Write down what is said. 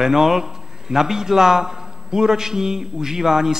Renault nabídla půlroční užívání.